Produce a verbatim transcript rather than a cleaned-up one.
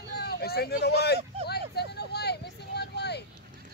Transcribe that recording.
Hey, send in a white. White, send in a white. Missing one white.